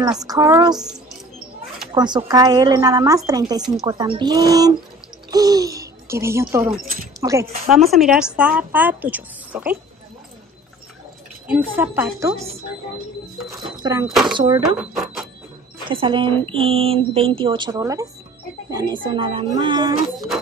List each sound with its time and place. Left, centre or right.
0.0 s speech: centre
2.0 s speech: centre
11.4 s speech: centre
13.5 s speech: centre
15.9 s speech: centre